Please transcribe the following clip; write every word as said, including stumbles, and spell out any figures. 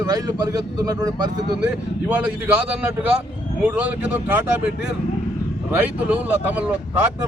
రైళ్లు పరిగెత్తుతున్నటువంటి పరిస్థితి ఉంది. ఇవాళ ఇది కాదన్నట్టుగా మూడు రోజుల క్రితం కాటా పెట్టి రైతులు తమ ట్రాక్టర్.